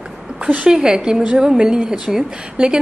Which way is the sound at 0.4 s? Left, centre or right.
Right.